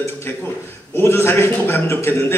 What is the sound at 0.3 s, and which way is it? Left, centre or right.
A man's voice, left.